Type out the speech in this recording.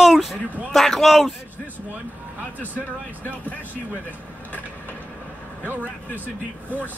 That close! This one out to center ice. Now Pesce with it. He'll wrap this in deep. 4